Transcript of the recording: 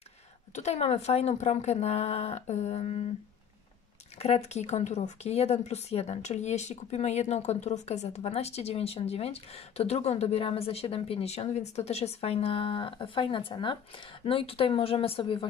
Tutaj mamy fajną promkę na kredki i konturówki 1 plus 1, czyli jeśli kupimy jedną konturówkę za 12,99, to drugą dobieramy za 7,50, więc to też jest fajna, fajna cena. No i tutaj możemy sobie właśnie